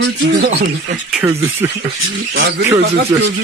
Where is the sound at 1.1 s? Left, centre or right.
Centre.